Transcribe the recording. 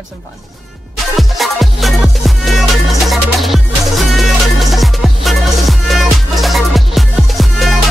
Have some fun.